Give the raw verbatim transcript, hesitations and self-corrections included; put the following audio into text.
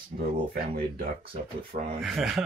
The little family of ducks up the front.